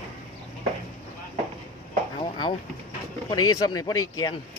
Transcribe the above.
เอา พอดี ส่ำนี่พอดีแกง